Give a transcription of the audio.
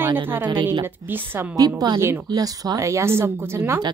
አይነት አረመኔነት ቢሰማው ነው ብዬ ነው ለእሷ ያሰብኩትና።